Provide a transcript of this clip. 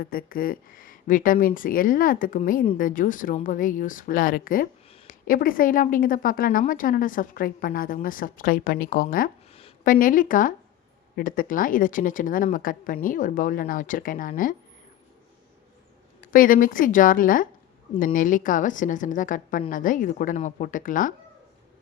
Vitamins எல்லாத்துக்குமே இந்த juice ரொம்பவே யூஸ்ஃபுல்லாக இருக்குது. எப்படி செய்யலாம் அப்படிங்கிறத பார்க்கலாம். நம்ம சேனலை சப்ஸ்கிரைப் பண்ணாதவங்க சப்ஸ்கிரைப் பண்ணிக்கோங்க. இப்போ நெல்லிக்காய் எடுத்துக்கலாம். இதை சின்ன சின்னதாக நம்ம கட் பண்ணி ஒரு பவுலில் நான் வச்சுருக்கேன் நான். இப்போ இதை மிக்சி ஜாரில் இந்த நெல்லிக்காவை சின்ன சின்னதாக கட் பண்ணதை இது கூட நம்ம போட்டுக்கலாம்.